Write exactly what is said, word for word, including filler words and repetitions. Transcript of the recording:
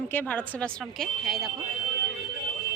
কে ভারত সেবাশ্রমকে, এই দেখো।